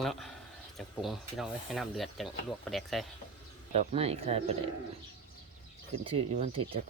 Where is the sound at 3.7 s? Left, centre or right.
Right.